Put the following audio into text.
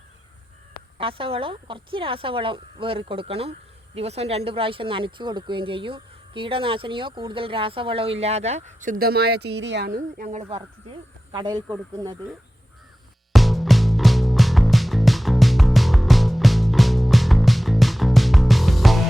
രാസവളം, കുറച്ച് രാസവളം വേറി കൊടുക്കണം. ദിവസം 2 പ്രാവശ്യം നനച്ചു കൊടുക്കുകയും ചെയ്യും. കീടനാശിനിയോ കൂടുതൽ രാസവളമോ ഇല്ലാതെ ശുദ്ധമായ ചീരയാണ് ഞങ്ങൾ പറിച്ചിട്ട് കടയിൽ കൊടുക്കുന്നത്.